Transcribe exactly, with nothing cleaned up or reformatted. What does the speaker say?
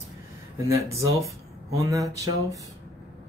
And that Zelph on that shelf.